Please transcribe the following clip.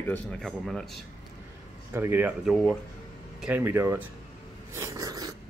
This in a couple of minutes. Got to get out the door. Can we do it?